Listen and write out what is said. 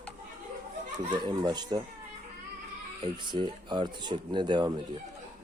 Şurada en başta eksi artı şeklinde devam ediyor.